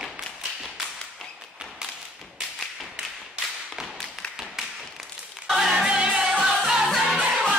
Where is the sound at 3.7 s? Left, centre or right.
Centre.